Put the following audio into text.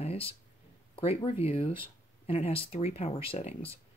Great reviews, and it has 3 power settings.